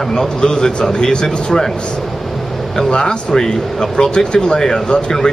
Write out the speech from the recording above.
Not lose its adhesive strength. And lastly, a protective layer that can